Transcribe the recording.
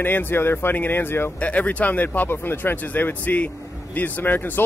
In Anzio, they were fighting in Anzio. Every time they'd pop up from the trenches, they would see these American soldiers.